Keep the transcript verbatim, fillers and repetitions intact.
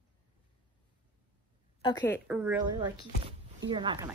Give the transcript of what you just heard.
Okay, really, like, you're not gonna.